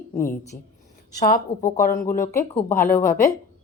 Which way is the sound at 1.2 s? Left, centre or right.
Left.